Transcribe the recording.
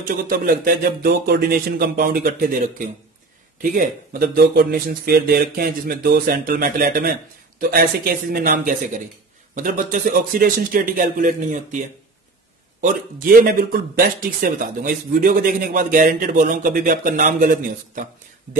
बच्चों को तब लगता है जब दो कोऑर्डिनेशन कंपाउंड इकट्ठे दे रखे हो, ठीक है, मतलब दो कोऑर्डिनेशन स्फीयर दे रखे हैं जिसमें दो central metal atom है, तो ऐसे केसेस में नाम कैसे करें, मतलब बच्चों से ऑक्सीडेशन स्टेट ही कैलकुलेट नहीं होती है। और ये मैं बिल्कुल बेस्ट ट्रिक से बता दूंगा, इस वीडियो को देखने के बाद गारंटेड बोल रहा हूं कभी भी आपका नाम गलत नहीं हो सकता।